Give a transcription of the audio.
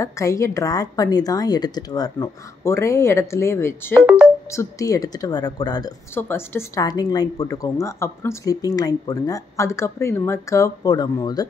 கையை ட்ராக் பண்ணி தான் எடுத்துகிட்டு வரணும். ஒரே இடத்துலையே வச்சு சுற்றி எடுத்துகிட்டு வரக்கூடாது. So first standing line போட்டுக்கோங்க, அப்புறம் ஸ்லீப்பிங் லைன் போடுங்க. அதுக்கப்புறம் இந்த மாதிரி கர்வ் போடும் போது.